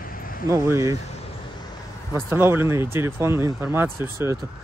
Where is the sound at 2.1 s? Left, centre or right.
Centre.